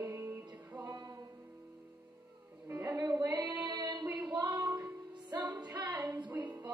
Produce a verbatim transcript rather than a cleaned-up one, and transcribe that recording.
To crawl. 'Cause remember, when we walk, sometimes we fall.